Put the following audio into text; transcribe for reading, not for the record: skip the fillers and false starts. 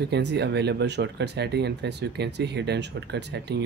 You can see available shortcut setting, and first you can see hidden shortcut setting.